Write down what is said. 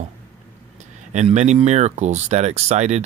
and many miracles that excited